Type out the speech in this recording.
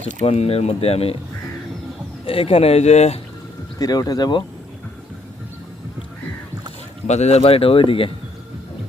কিছুক্ষণের মধ্যে আমি এখানে এই যে তীরে উঠে যাব। বাতিজার বাড়িটা ওইদিকে।